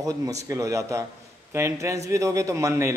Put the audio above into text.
बहुत मुश्किल हो जाता है। कहीं एंट्रेंस भी दोगे तो मन नहीं।